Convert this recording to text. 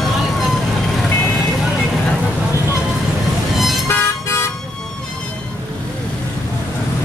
(no speech)